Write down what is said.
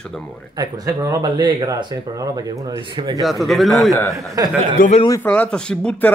D'amore. Ecco, sempre una roba allegra, sempre una roba che uno dice. Esatto, dove lui fra l'altro si butterà.